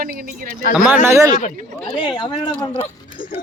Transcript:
அம்மா நகல். அவன் என்ன பண்றான்?